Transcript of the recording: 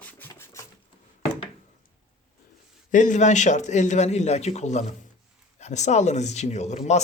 Eldiven şart. Eldiven illaki kullanın. Yani sağlığınız için iyi olur.